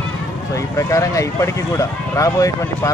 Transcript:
so ఈ ప్రకారంగా ఇప్పటికీ కూడా రాబోయేటువంటి